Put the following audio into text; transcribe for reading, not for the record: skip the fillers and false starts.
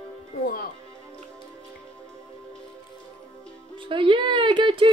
Whoa. So yeah, I got two.